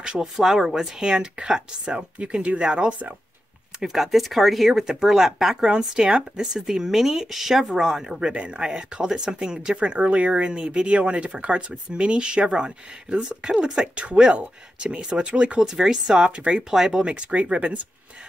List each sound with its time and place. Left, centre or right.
0.0 s speech: centre
0.4 s speech: centre
2.0 s speech: right
3.8 s speech: centre; by 15.6 s right
15.6 s speech: centre
16.7 s speech: centre
17.1 s speech: right